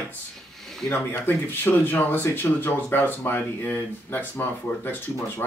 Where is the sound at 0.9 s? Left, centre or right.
Left.